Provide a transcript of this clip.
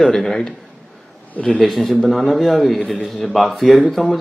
और एक right. Relationship बनाना भी आ गई, रिलेशनशिप बाद फियर भी कम हो।